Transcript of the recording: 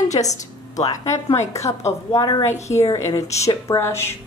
And just black. I have my cup of water right here and a chip brush.